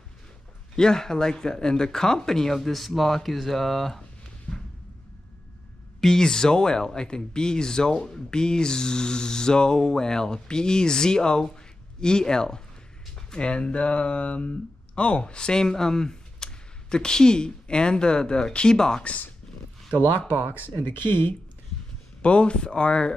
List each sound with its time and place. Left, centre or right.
0.7 s speech: left
4.5 s a sound: right
5.9 s music: centre
6.2 s speech: left
22.2 s speech: left